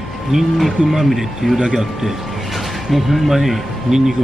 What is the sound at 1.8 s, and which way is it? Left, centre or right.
Speech, centre.